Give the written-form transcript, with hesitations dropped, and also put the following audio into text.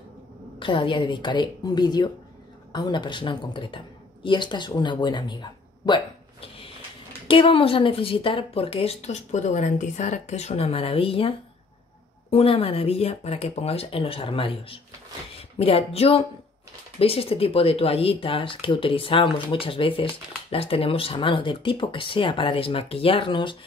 Cada día dedicaré un vídeo a una persona en concreta. Y esta es una buena amiga. Bueno, ¿qué vamos a necesitar? Porque esto os puedo garantizar que es una maravilla para que pongáis en los armarios. Mirad, yo, ¿veis este tipo de toallitas que utilizamos muchas veces? Las tenemos a mano, del tipo que sea, para desmaquillarnos.